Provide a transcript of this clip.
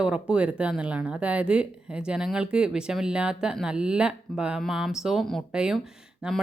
ഉറപ്പ് വരുത്തുക എന്നുള്ളതാണ്. അതായത് ജനങ്ങൾക്ക് വിഷമില്ലാത്ത നല്ല മാംസവും മുട്ടയും നമ്മൾ.